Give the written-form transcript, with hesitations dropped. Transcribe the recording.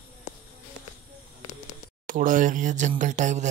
थोड़ा यख ये जंगल टाइप।